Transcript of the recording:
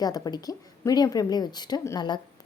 படிக்கு மீடியம் ஃப்ளேம்லேயே வச்சுட்டு நல்லா.